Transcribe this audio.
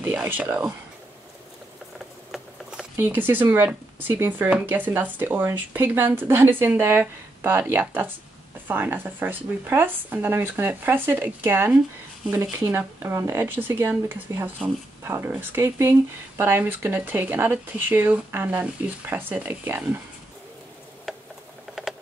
The eyeshadow. And you can see some red seeping through. I'm guessing that's the orange pigment that is in there, but yeah, that's fine as a first repress. And then I'm just going to press it again. I'm going to clean up around the edges again because we have some powder escaping, but I'm just going to take another tissue and then just press it again.